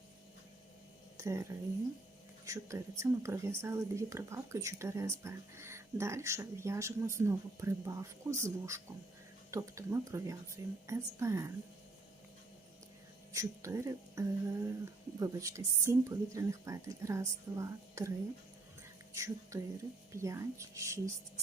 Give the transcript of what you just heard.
3, 4. Це ми пров'язали дві прибавки 4 СБН. Далі в'яжемо знову прибавку з вушком. Тобто ми пров'язуємо СБН 4, вибачте, 7 повітряних петель. Раз, два, три, 4, 5, 6,